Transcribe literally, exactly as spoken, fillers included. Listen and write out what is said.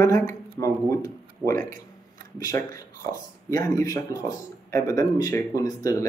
المنهج موجود ولكن بشكل خاص. يعني إيه بشكل خاص؟ ابدا مش هيكون استغلال.